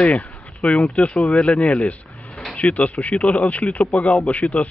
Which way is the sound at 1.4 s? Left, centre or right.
Left.